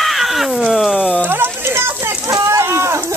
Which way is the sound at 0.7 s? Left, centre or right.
Centre.